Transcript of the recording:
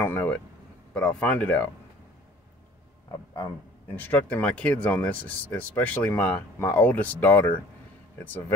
Don't know it, but I'll find it out. I'm instructing my kids on this, especially my oldest daughter. It's a